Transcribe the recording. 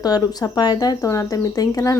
ᱛᱚ ᱟᱹᱨᱩᱵ ᱥᱟᱯᱷᱟᱭᱮᱫᱟᱭ, ᱛᱚ ᱚᱱᱟᱛᱮ ᱢᱤᱛᱟᱹᱧ ᱠᱟᱱᱟ,